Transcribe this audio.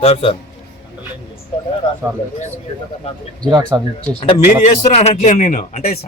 Sir. Sir, xerox అది ఇచ్చేసి. అంటే మీరు చేస్తున్నారు అనట్లేదు నేను. అంటే.